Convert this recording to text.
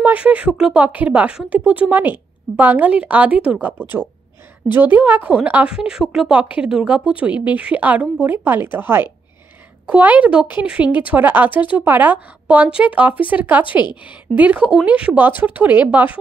মাসের শুক্লপক্ষের বাসন্তী পুজো মানে বাঙালির আদি দুর্গাপুজো। যদিও এখন আশ্বিন শুক্লপক্ষের দুর্গাপুজোই বেশি আড়ম্বরে পালিত হয়। খোয়াইয়ের দক্ষিণ সিঙ্গিছড়া আচার্যপাড়া পঞ্চায়েত অফিসের কাছেই দীর্ঘ 19 বছর ধরে বাসন্তী।